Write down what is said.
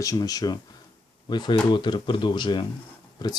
Бачимо, що Wi-Fi роутер продовжує працювати.